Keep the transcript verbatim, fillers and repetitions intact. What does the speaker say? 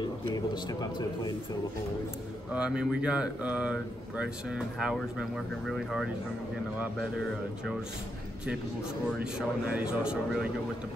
Be able to step up to the plate and fill the hole? Uh, I mean, we got uh, Bryson. Howard's been working really hard. He's been getting a lot better. Uh, Joe's capable scorer. He's shown that he's also really good with the